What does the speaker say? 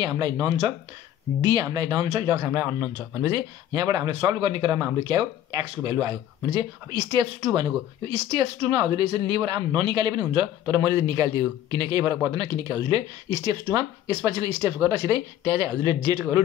हामीलाई नन छ, डी हामीलाई नन छ, यक्स हामीलाई अननोन छ। भनेपछि यहाँबाट हामीले सल्भ गर्ने क्रममा हाम्रो के आयो? एक्सको भ्यालु आयो। भनेपछि अब स्टेप्स टू भनेको यो स्टेप्स टूमा हजुरले यसरी लिभर आर्म ननिकाले पनि हुन्छ, तर मैले चाहिँ निकालिदियो, किन केही फरक पर्दैन, किनकि हजुरले स्टेप्स टूमा यसपछिको स्टेप्स गरेर सिधै त्यहाँ चाहिँ हजुरले जेडको भ्यालु।